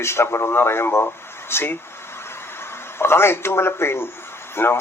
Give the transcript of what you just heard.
ഇഷ്ടപ്പെടും എന്ന് പറയുമ്പോൾ, സി, അതാണ് ഏറ്റവും വലിയ പെയിൻ.